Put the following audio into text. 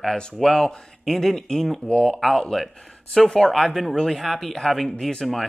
as well, and an in-wall outlet. So far, I've been really happy having these in my